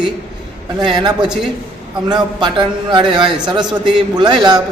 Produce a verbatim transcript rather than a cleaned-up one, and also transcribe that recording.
અને એના પછી અમને પાટણ, અરે સરસ્વતી બોલાયેલા.